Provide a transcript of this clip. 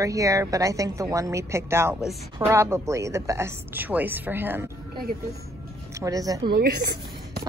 Here, but I think the one we picked out was probably the best choice for him. Can I get this? What is it? Among Us.